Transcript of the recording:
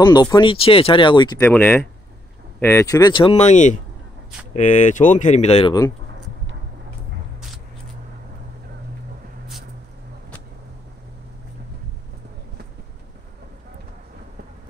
좀 높은 위치에 자리하고 있기 때문에 주변 전망이 좋은 편입니다, 여러분.